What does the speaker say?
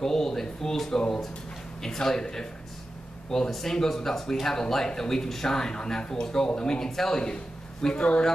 Gold and fool's gold and tell you the difference. Well, the same goes with us. We have a light that we can shine on that fool's gold, and we can tell you. We throw it up.